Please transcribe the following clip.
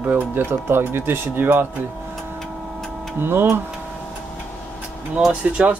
Был где-то так, 2009. Но сейчас.